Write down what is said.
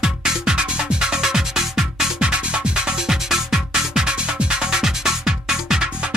(no speech)